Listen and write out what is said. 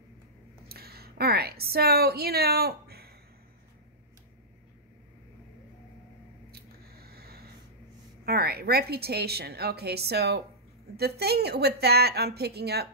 All right, so, you know, all right, reputation. Okay, so the thing with that I'm picking up,